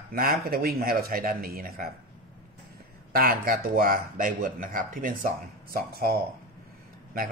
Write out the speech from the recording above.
น้ำก็จะวิ่งมาให้เราใช้ด้านนี้นะครับ ต่างกับตัว divert นะครับที่เป็น2ข้อ